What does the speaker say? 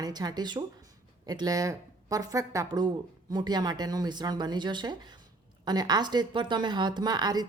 છાંટીશું એટલે પરફેક્ટ આપણું મુઠિયા માટેનું મિશ્રણ બની જશે. અને આ સ્ટેજ પર તમે હાથમાં આ રીતે